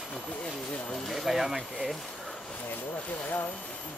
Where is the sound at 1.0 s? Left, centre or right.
Centre.